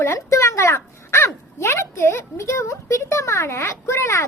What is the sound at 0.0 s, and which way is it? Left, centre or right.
A child's voice, left.